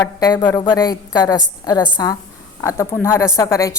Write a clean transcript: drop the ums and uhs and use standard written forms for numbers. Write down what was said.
वाटतंय बरोबर आहे इतका रसा. आता पुन्हा रस्सा करायची.